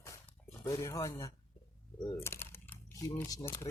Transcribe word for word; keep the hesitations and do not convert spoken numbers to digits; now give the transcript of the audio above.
Зберігання е, хімічних.